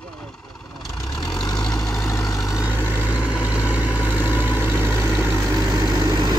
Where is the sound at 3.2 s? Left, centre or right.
Centre.